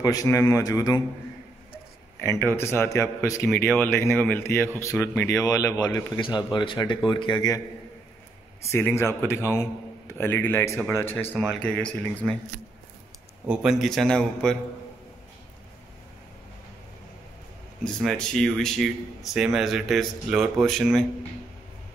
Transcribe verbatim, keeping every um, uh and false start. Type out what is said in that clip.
Portion में मौजूद हूँ। एंटर होते साथ ही आपको इसकी मीडिया वॉल देखने को मिलती है। खूबसूरत मीडिया वॉल है, वॉलपेपर के साथ बहुत अच्छा डेकोर किया गया है। सीलिंग्स आपको दिखाऊं तो L E D lights का बड़ा अच्छा इस्तेमाल किया गया सीलिंग्स में। ओपन किचन है ऊपर, जिसमें अच्छी U V sheet same as it is lower portion में।